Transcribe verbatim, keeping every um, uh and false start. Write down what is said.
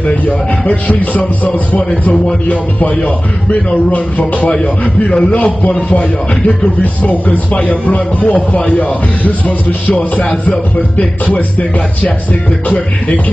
A yard. A tree some some spun into one young fire. Me no run from fire, me no love bonfire. Hickory smokers, fire blunt, more fire. This one's for sure, size up for thick twist and got chapstick to quip. In